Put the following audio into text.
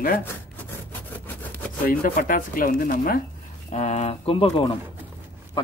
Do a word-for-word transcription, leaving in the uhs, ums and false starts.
So இந்த பட்டாசுக்களை வந்து நம்ம கும்பகோணம்.